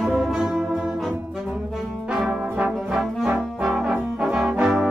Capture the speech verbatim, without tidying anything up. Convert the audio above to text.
(no speech)